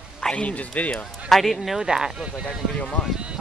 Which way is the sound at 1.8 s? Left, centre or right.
Centre.